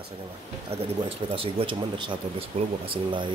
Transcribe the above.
Rasanya lah agak di bawah ekspektasi gue, cuman dari 1 sampai 10 gue kasih nilai.